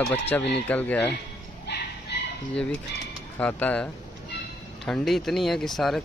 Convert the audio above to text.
बच्चा भी निकल गया है, ये भी खाता है। ठंडी इतनी है कि सारे।